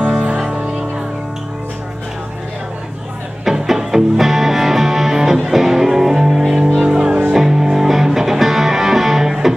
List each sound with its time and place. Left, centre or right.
0.2 s music: right
3.4 s music: centre